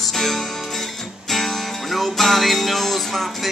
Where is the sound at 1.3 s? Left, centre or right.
Centre.